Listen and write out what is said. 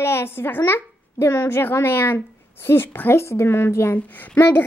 Aller à Sivarna? Demande Jérôme et Anne. Suis-je prêt? Se demande Diane. Malgré